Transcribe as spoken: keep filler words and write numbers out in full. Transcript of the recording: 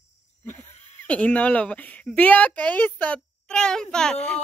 Y no lo vio que hizo trampa. No.